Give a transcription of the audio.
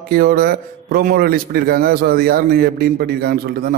Promo release பண்ணியிருக்காங்க. So அது யாருன்னு எப்படின்னு பண்ணியிருக்காங்கன்னு சொல்லிட்டு தான்.